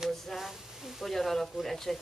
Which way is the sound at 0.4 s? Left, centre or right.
Centre.